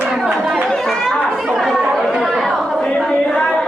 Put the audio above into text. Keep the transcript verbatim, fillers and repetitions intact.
ทีมนี้ได้